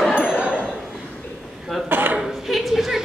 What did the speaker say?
That's marvelous. Hey, teacher.